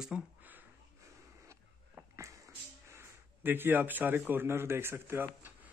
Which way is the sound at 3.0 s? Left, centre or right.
Right.